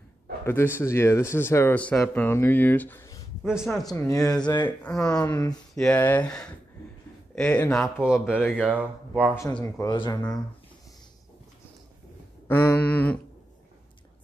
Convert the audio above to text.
But this is how it's happening on New Year's. Listen to some music. Yeah. Ate an apple a bit ago. Washing some clothes right now.